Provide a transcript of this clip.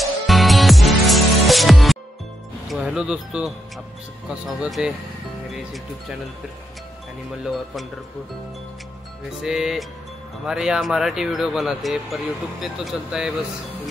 तो हेलो दोस्तों, आप सबका स्वागत है मेरे इस यूट्यूब चैनल पर, एनिमल लवर पंढरपुर। वैसे हमारे यहाँ मराठी वीडियो बनाते हैं, पर यूट्यूब पे तो चलता है बस।